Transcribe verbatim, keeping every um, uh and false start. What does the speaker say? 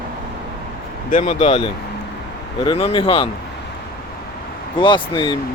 Йдемо далі. Renault Megane. Класний.